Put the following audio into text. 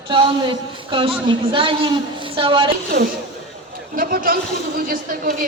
Czony, Kośnik za nim, cała. I cóż, do początku XX wieku.